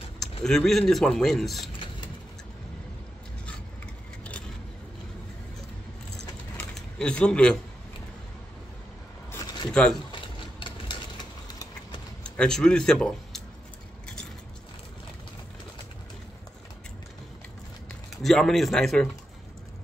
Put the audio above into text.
The reason this one wins is simply because it's really simple. The harmony is nicer.